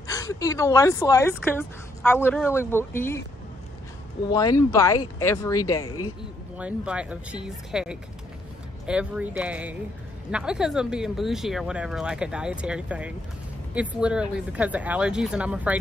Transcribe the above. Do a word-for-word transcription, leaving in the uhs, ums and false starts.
Eat the one slice because I literally will eat one bite every day. Eat one bite of cheesecake every day. Not because I'm being bougie or whatever, like a dietary thing. It's literally because of allergies and I'm afraid.